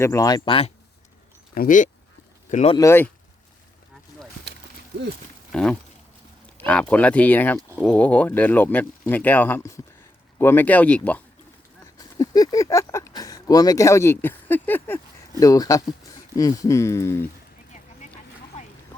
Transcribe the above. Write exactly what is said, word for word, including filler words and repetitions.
เรียบร้อยไป ทางพี่ ขึ้นรถเลย เอา อาบคนละทีนะครับ โอ้โห เดินหลบแม่แม่แก้วครับ กลัวแม่แก้วหยิกบ่ กลัวแม่แก้วหยิก ดูครับ อือหือ